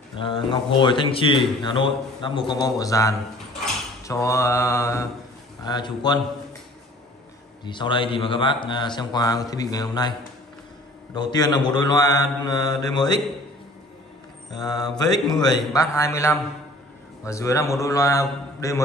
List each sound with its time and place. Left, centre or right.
0.2 s a man's voice: centre
4.0 s mantra: centre
7.6 s a man's voice: centre
11.1 s mantra: centre
14.5 s mantra: centre